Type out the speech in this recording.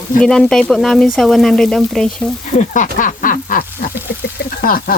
Ginantay po namin sa 100 ang presyo.